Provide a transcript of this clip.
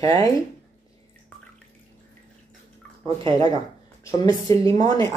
Ok, raga, ci ho messo il limone.